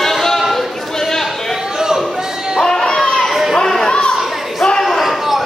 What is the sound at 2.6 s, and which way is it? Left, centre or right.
Baby cry, centre.